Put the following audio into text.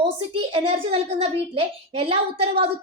Positive energy നൽകുന്ന വീട്ടിലെ എല്ലാ ഉത്തരവാദിത്വവും.